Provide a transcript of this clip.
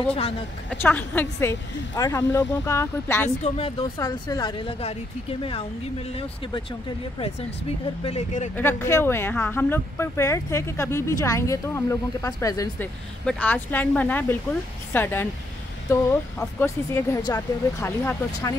अचानक। अचानक से। और हम लोगों का कोई प्लान, जिसको मैं 2 साल से लारे लगा रही थी कि मैं आऊंगी मिलने, उसके बच्चों के लिए प्रेजेंट्स भी घर पे लेके रखे हुए हैं। हाँ, हम लोग प्रिपेयर थे कि कभी भी जाएंगे तो हम लोगों के पास प्रेजेंट्स थे, बट आज प्लान बना है बिल्कुल सडन। तो ऑफ कोर्स किसी के घर जाते हुए खाली हाथ तो अच्छा नहीं।